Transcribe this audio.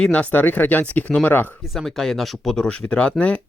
І на старих радянських номерах. І замикає нашу подорож Відрадне.